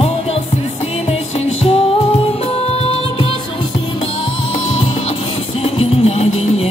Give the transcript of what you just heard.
我舊時是未存在嗎？加重注碼，青筋也現。